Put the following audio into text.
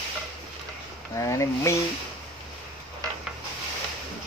Nah, ini mie.